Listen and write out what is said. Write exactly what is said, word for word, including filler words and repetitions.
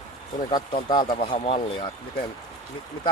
Tulin katsomaan täältä vähän mallia, että miten, mit, mitä.